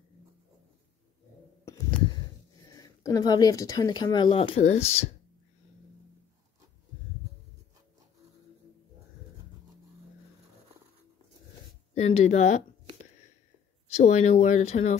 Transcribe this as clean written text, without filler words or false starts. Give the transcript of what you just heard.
Gonna probably have to turn the camera a lot for this. Then do that, so I know where to turn off.